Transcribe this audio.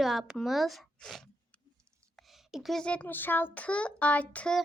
Cevabımız 276 artı.